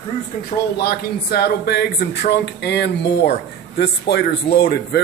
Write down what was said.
Cruise control, locking saddlebags and trunk, and more. This Spyder's loaded.